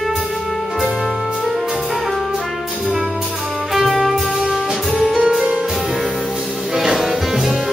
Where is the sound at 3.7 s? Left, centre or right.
Centre.